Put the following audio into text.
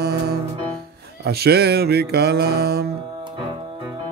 אשר בקהלם.